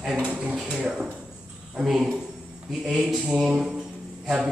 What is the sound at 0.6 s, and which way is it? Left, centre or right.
A man's voice, right.